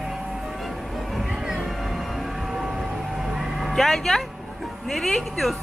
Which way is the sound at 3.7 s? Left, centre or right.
Centre.